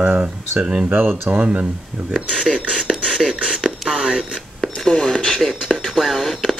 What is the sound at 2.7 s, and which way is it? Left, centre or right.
Beatboxing, centre.